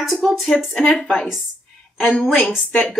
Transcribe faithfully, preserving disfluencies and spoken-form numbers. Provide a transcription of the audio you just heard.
Practical tips and advice and links that